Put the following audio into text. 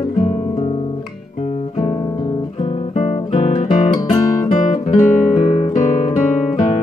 (no speech)